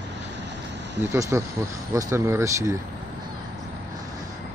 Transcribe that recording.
Не то что в остальной России.